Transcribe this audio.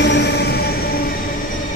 (no speech)